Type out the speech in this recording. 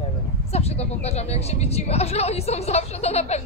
Zawsze to powtarzam, jak się widzimy, a że oni są zawsze, to na pewno.